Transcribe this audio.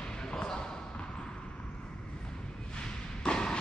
Mendoza.